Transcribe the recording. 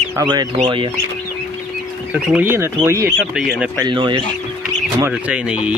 А ви двоє. Це твої, не твої, що ти її не пильнуєш? А може, це і не її.